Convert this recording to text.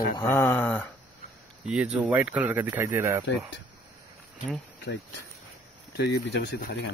हाँ, ये जो व्हाइट कलर का दिखाई दे रहा है आपको। राइट। तो ये बीच में से तो खाली।